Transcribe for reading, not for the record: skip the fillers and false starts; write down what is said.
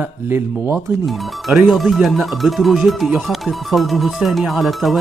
للمواطنين. رياضيا، بتروجيت يحقق فوزه الثاني على التوالي.